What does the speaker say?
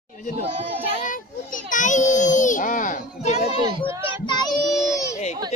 Macam tu. Jangan kutip tai. Ha, kutip batu. Kutip tai. Eh, kutip.